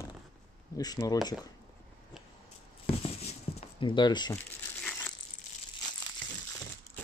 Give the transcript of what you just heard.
И шнурочек. Дальше.